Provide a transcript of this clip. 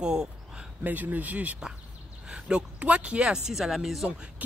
Mais je ne juge pas. Donc, toi qui es assise à la maison, qui